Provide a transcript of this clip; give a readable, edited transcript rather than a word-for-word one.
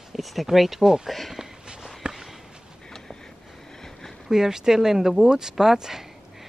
It's the Great Walk. We are still in the woods, but